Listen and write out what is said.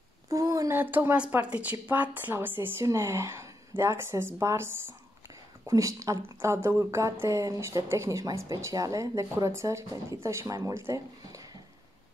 Bună, tocmai ați participat la o sesiune de Access Bars cu adăugate niște tehnici mai speciale de curățări pe vită și mai multe.